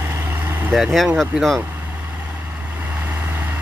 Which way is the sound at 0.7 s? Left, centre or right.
Centre.